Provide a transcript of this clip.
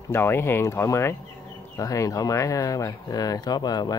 Đổi hàng thoải mái, đổi hàng thoải mái ha các bạn. Shop.